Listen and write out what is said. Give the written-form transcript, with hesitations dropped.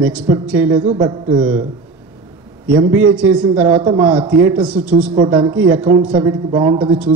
Expect చేయలేదు. But MBA చేసిన తర్వాత మా థియేటర్స్ చూసుకోవడానికి అకౌంట్స్ అవిటికి బాగుంటుంది.